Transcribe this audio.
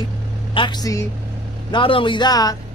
XE. Not only that,